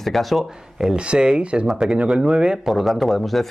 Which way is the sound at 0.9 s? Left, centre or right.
Right.